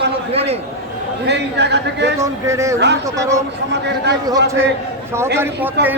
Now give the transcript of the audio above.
গ্রেডে বেতন গ্রেডে উন্নীতকরণ। দ্বিতীয়টি হচ্ছে সহকারী পদকে।